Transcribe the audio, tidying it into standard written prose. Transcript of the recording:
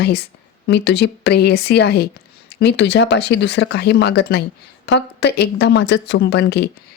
नाहीस. मी तुझी प्रेयसी आहे. मी तुझ्यापाशी दुसरं काही मागत नाही. फक्त एकदा माझं चुंबन घे.